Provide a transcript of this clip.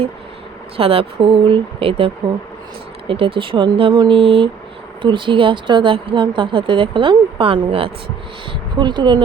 সাদা ফুল। এই দেখো, এটা হচ্ছে সন্ধ্যামণি। তুলসী গাছটাও দেখালাম, তার সাথে দেখালাম পান গাছ। ফুল তুলে।